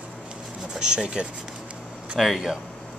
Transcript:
And if I shake it, there you go.